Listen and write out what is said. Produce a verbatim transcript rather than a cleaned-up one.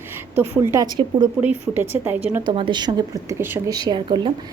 তো ফুলটা আজকে পুরোপুরি ফুটেছে, তাই জন্য তোমাদের সঙ্গে প্রত্যেকের সঙ্গে শেয়ার করলাম।